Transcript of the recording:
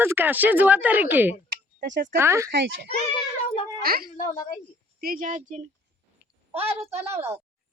का शिजवा तरी की. तशाच कच्च्याच खायच्या. ते आजीनं.